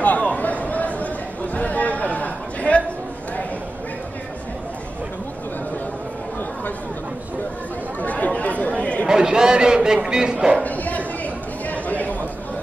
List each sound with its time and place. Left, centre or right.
0.2 s chatter: left
8.0 s chatter: left
9.0 s a sound: centre
10.0 s speech: centre
10.3 s speech: right
10.6 s chatter: left